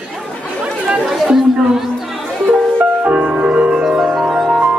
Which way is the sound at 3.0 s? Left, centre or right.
Right.